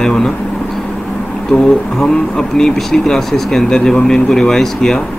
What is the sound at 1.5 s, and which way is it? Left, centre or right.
Speech, centre.